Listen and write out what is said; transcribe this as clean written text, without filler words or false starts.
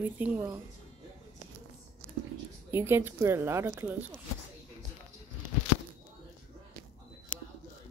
Everything wrong. You get to put a lot of clothes on.